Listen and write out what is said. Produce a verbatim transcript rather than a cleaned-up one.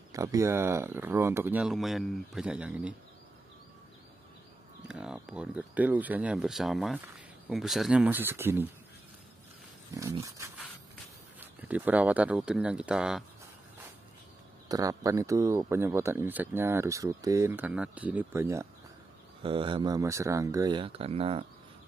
Tapi ya rontoknya lumayan banyak yang ini. Nah, pohon kerdil usianya hampir sama, besarnya masih segini. Nah, ini. Jadi perawatan rutin yang kita terapkan itu penyemprotan inseknya harus rutin, karena di sini banyak eh, hama-hama serangga ya, karena